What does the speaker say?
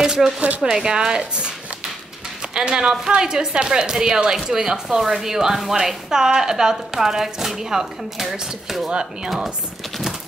Here's real quick what I got. And then I'll probably do a separate video, like doing a full review on what I thought about the product, maybe how it compares to Fuel Up Meals.